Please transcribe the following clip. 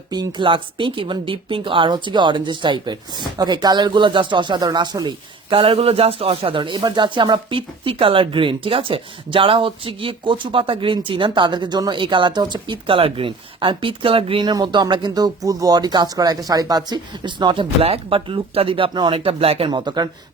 Pink, lux pink, even deep pink আর হচ্ছে কি oranges টাইপের। ওকে, কালারগুলো জাস্ট অসাধারণ, আসলেই কালারগুলো জাস্ট অসাধারণ। এবার যাচ্ছি আমরা পিত্তি কালার গ্রিন, ঠিক আছে? যারা হচ্ছে গিয়ে কচু পাতা গ্রিন চিনেন, তাদের জন্য এই কালারটা হচ্ছে পিত কালার গ্রিন। আর পিত কালার গ্রিনের মধ্যে আমরা কিন্তু ফুল বডি কাজ করা একটা শাড়ি পাচ্ছি। It's not a black, but লুকটা দিবে আপনার অনেকটা ব্ল্যাকের মতো, কারণ।